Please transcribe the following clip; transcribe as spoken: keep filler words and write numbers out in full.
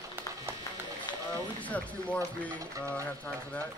Uh, we just have two more if we uh, have time for that.